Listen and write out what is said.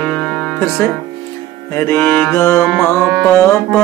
फिर से रे ग म प।